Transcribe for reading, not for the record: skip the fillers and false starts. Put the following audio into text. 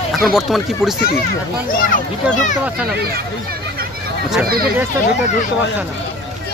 এখন বর্তমান কি পরিস্থিতি? ভিতরে ঢুকতে পারছে না তো। আচ্ছা। একদিকে দেখছে, ভিতরে ঢুকতে পারছে না।